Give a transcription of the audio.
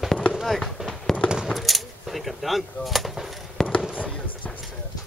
I think I'm done.